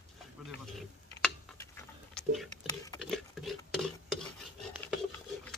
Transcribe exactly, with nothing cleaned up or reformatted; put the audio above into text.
これでよかった。